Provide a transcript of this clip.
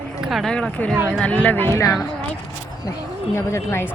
കടകളൊക്കെ ഒരു നല്ല വെയിലാണ്. കുഞ്ഞപ്പ ചേട്ടൻ ഐസ്.